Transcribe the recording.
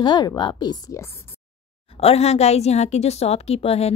घर वापस। यस। और हाँ गाइज, यहाँ के जो शॉपकीपर है।